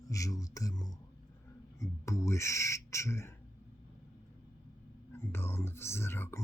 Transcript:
Żółtemu błyszczy, bo on wzrok.